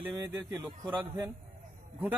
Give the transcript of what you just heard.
ছেলে মেয়েদেরকে লক্ষ্য রাখবেন। ঘোটা।